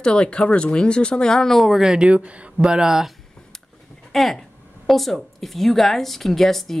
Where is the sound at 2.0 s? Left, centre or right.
Right.